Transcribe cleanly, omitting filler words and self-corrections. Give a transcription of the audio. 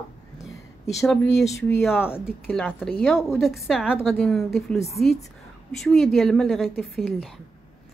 يشرب ليا شوية ديك العطريه، وداك الساعة عاد غادي نضيف له الزيت وشوية ديال الماء اللي غيطيب فيه اللحم.